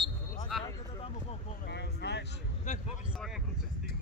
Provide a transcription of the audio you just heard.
Ajde da damo gol. Znaš.